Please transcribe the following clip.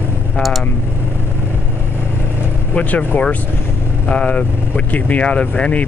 Which of course would keep me out of any